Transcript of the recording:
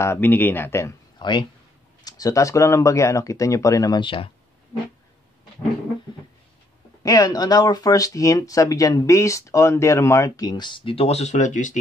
Binigay natin. Okay? So, taas ko lang ng bagya, ano, kita nyo pa rin naman siya. Ngayon, on our first hint, sabi dyan, based on their markings, dito ko susulat yung